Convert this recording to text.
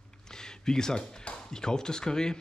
Wie gesagt, ich kaufe das Karree.